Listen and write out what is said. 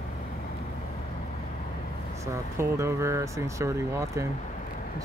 So I pulled over, I seen Shorty walking.